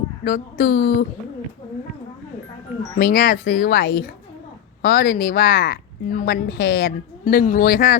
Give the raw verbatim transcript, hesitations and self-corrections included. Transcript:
โดตู ไม่น่าซื้อไหว เพราะเดี๋ยวนี้ว่ามันแพงหนึ่งร้อยห้า